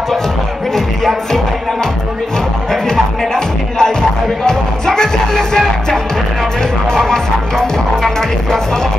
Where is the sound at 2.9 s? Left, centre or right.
Centre.